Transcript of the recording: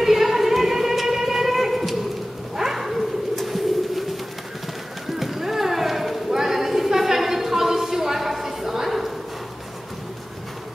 Allez, allez, allez, allez, allez, allez. Hein? Voilà, n'hésite pas à faire une petite transition, hein, quand c'est ça. Hein.